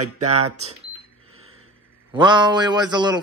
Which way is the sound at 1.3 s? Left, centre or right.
Right.